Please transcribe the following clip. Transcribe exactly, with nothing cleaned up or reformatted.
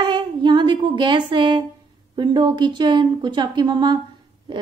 है। यहाँ देखो गैस है, विंडो, किचन, कुछ आपकी मम्मा।